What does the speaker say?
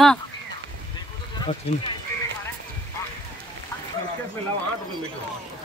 हाँ।